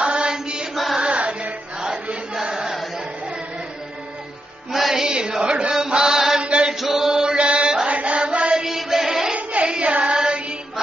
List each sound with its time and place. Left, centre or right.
0.0 s chant: right
1.0 s music: right
2.4 s chant: right
4.7 s music: centre
5.0 s chant: centre
6.4 s chant: right
6.7 s chant: centre
7.1 s chant: right
7.8 s music: right
8.6 s music: centre
9.3 s singing: right
10.1 s music: centre